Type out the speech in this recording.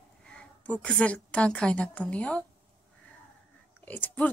Bu kızarıktan kaynaklanıyor. Evet, burada.